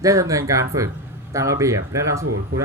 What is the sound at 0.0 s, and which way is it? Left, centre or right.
Speech, centre.